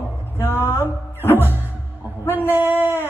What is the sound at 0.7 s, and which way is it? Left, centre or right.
Music, left.